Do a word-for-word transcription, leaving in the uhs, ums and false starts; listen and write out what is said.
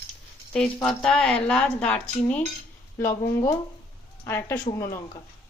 তেজপাতা, এলাচ, দারচিনি, লবঙ্গ আর একটা শুকনো লঙ্কা।